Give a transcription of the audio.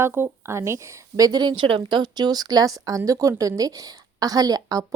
అని బెదిరించడంతో juice glass అందుకుంటుంది అహల్య. అప్పుడు.